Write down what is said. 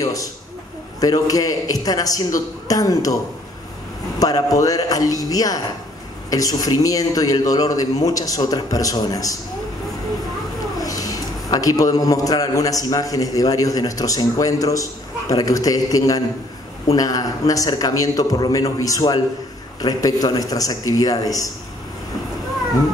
Dios, pero que están haciendo tanto para poder aliviar el sufrimiento y el dolor de muchas otras personas. Aquí podemos mostrar algunas imágenes de varios de nuestros encuentros para que ustedes tengan un acercamiento por lo menos visual respecto a nuestras actividades.